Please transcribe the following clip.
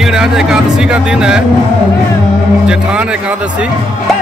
आज एकादशी का दिन है, जेठान एकादशी।